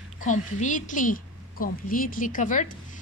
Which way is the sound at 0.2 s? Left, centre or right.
Left.